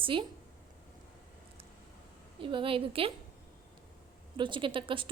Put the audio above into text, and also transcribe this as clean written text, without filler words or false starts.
ಇವಾಗ ಇದಕ್ಕೆ ರುಚಿಗೆ ತಕ್ಕಷ್ಟು.